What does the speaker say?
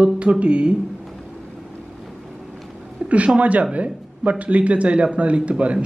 তথ্যটি একটু সময় যাবে, বাট লিখতে চাইলে আপনারা লিখতে পারেন।